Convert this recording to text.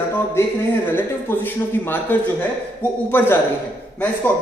तो आप देख रहे हैं relative position of the marker जो है वो ऊपर जा रही है। मैं इसको।